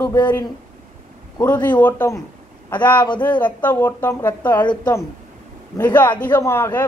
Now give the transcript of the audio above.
பேரின் குருதி ஓட்டம், அதாவது இரத்த ஓட்டம், இரத்த அழுத்தம் மிக அதிகமாக